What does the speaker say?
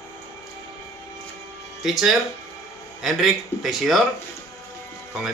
Teacher, Enric Teixidor, con el